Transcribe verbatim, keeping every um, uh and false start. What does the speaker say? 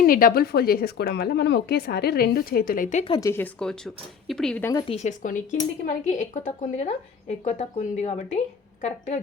దీన్ని double fold చేసేసుకోవడం వల్ల మనం ఒకేసారి రెండు చేతులు అయితే కట్ చేసేసుకోవచ్చు. ఇప్పుడు ఈ విధంగా తీసేసుకొని కిందికి మనకి ఎక్కువ తక్కువ ఉంది కదా, ఎక్కువ తక్కువ ఉంది కాబట్టి కరెక్ట్గా.